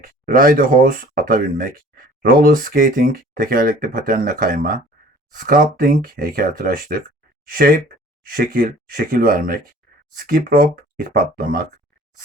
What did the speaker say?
Ride a horse, ata binmek. Roller skating, tekerlekli patenle kayma. Sculpting, heykeltıraşlık. Shape, şekil, şekil vermek. Skip rope, ip atlamak.